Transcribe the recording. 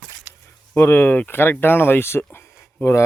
ஒரு கரெக்டான வயசு, ஒரு.